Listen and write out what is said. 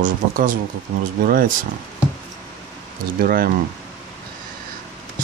Уже показывал, как он разбирается. Разбираем.